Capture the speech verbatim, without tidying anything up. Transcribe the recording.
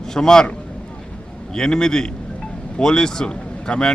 సుమారు ఎనిమిది police command.